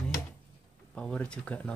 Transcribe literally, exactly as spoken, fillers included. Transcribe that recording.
Ini power juga.